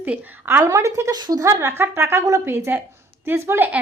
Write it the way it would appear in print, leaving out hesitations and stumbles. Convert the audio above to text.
আলমারি থেকে সুধার রাখা টাকাগুলো পেয়ে যায়। তেজ বলে,